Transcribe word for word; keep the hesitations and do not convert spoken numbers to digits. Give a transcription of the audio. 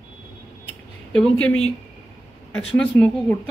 এবং কি আমি একসময় স্মোকও করতাম।